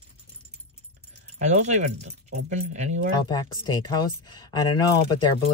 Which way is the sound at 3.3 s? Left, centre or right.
Centre.